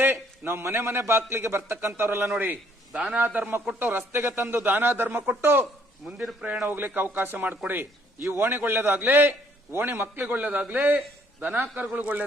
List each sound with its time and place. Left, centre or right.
0.0 s a man's voice: right
2.9 s a man's voice: right
3.2 s a man's voice: right
4.1 s a man's voice: right
4.4 s a man's voice: right
6.0 s a man's voice: centre
6.7 s a man's voice: right
8.9 s a man's voice: right
10.3 s a man's voice: right